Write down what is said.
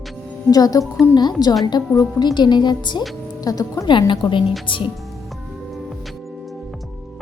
যতক্ষণ না জলটা পুরোপুরি টেনে যাচ্ছে ততক্ষণ রান্না করে নিচ্ছি।